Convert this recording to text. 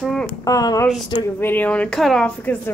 I was just doing a video and it cut off because the